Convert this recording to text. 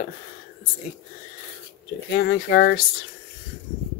Let's see. Do family first.